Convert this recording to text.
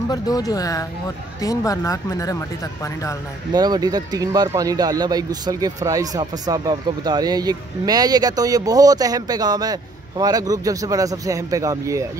Number 2 जो है वो 3 बार नाक में नरम हड्डी तक पानी डालना है। नरम हड्डी तक 3 बार पानी डालना है भाई। गुस्ल के फ़राइज़ हाफ़िज़ साहब आपको बता रहे हैं। ये मैं ये कहता हूँ ये बहुत अहम पैगाम है, हमारा ग्रुप जब से बना सबसे अहम पैगाम ये है।